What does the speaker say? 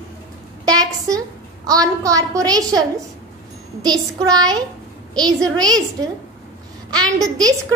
Tax on corporations. This cry is raised and this.